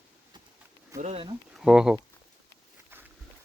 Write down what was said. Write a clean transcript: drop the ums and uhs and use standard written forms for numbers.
बरोबर आहे ना? हो.